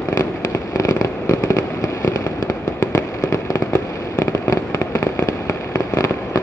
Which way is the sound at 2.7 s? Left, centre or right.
Left.